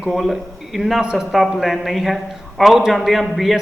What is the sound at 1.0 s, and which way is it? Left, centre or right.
Speech, centre.